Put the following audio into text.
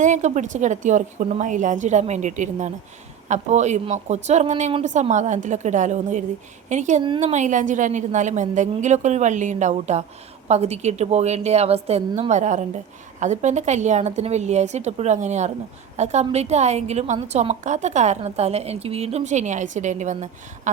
ഇതിനെയൊക്കെ പിടിച്ച് കിടത്തി ഉറക്കിക്കൊണ്ട് മൈലാഞ്ചി ഇടാൻ വേണ്ടിയിട്ടിരുന്നാണ്. അപ്പോൾ ഈ കൊച്ചുറങ്ങുന്നതും കൊണ്ട് സമാധാനത്തിലൊക്കെ ഇടാലോ എന്ന് കരുതി. എനിക്ക് എന്ന് മൈലാഞ്ചി ഇടാനിരുന്നാലും എന്തെങ്കിലുമൊക്കെ ഒരു വള്ളി ഉണ്ടാവും കേട്ടോ. പകുതിക്ക് ഇട്ട് പോകേണ്ട അവസ്ഥ എന്നും വരാറുണ്ട്. അതിപ്പോൾ എന്റെ കല്യാണത്തിന് വെള്ളിയാഴ്ച ഇട്ടപ്പോഴും അങ്ങനെയായിരുന്നു. അത് കംപ്ലീറ്റ് ആയെങ്കിലും അന്ന് ചുമക്കാത്ത കാരണത്താൽ എനിക്ക് വീണ്ടും ശനിയാഴ്ച ഇടേണ്ടി വന്ന്.